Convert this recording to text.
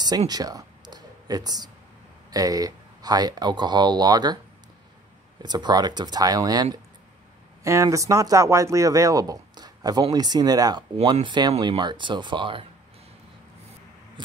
Singha. It's a high alcohol lager. It's a product of Thailand, and it's not that widely available. I've only seen it at one Family Mart so far.